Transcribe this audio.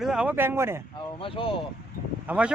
หรือเอามาแบ่งวะเนี่ย เอามาโชว์ เอามา